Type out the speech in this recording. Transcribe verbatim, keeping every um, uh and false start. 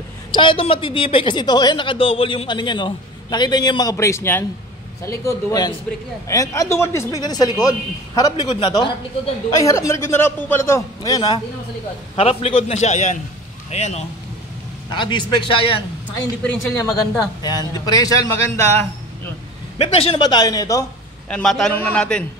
Tsaka ito matitibay kasi ito. Ayan, naka-double yung ano niya, no. Nakita niyo yung mga brace niyan. Sa likod, dual Ayan. disc brake yan. Ayan, ah, dual disc brake na rin sa likod. Harap likod na to. Harap likod yan, dual. Ay, harap na likod na raw po pala to. Ayan ha. Tingnan mo sa likod. Harap likod na siya, ayan. Ayan oh. Naka-disc brake siya, ayan. Saka yung differential niya maganda. Ayan, differential maganda. Yun. May presyo na ba tayo nito? Ayan, matanong na natin.